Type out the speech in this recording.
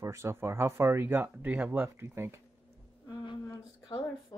For so far, how far you got? Do you have left, do you think? It's colorful.